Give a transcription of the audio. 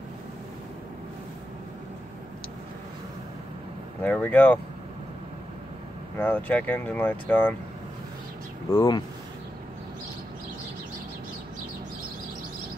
There we go. Now the check engine light's gone. Boom.